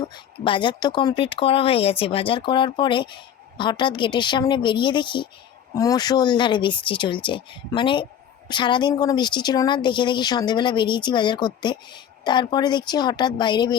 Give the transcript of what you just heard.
বাজার তো কমপ্লিট করা হয়ে গেছে। বাজার করার পরে হঠাৎ গেটের সামনে বেরিয়ে দেখি মুষলধারে বৃষ্টি চলছে। মানে সারাদিন কোনো বৃষ্টি ছিল না, দেখে দেখি সন্ধেবেলা বেরিয়েছি বাজার করতে, তারপরে দেখছি হঠাৎ বাইরে।